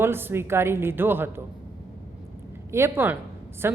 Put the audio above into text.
સ્વીકારી લીધો હતો. એ પણ.